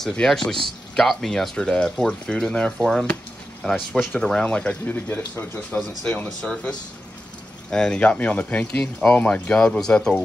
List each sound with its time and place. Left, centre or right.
0.0 s speech: centre
4.0 s speech: centre
4.6 s speech: left
5.8 s speech: centre